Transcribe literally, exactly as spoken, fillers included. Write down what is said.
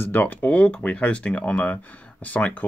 Dot org. We're hosting it on a, a site called